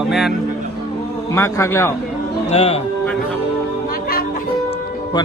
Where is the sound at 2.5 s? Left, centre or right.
Left.